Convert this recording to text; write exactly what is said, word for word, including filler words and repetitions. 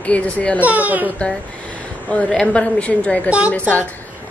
के जैसे अलग वर्कआउट होता है। और एम्बर हमेशा इंजॉय करती है मेरे साथ।